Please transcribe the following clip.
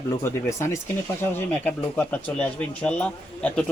লুকও দিবে। সানস্ক্রিনের পাশাপাশি মেকআপ লুকও আপনার চলে আসবে ইনশাল্লাহ। এতটুকু।